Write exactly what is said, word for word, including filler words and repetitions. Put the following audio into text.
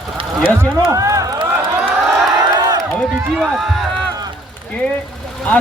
Yes યા નો? હવે બીજી વાત કે આ.